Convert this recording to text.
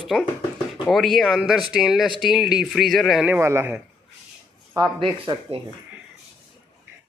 दोस्तों। और ये अंदर stainless steel deep freezer रहने वाला है, आप देख सकते हैं।